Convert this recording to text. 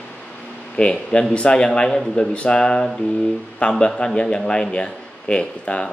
Oke, dan bisa yang lainnya juga bisa ditambahkan ya, yang lain ya. Oke, kita.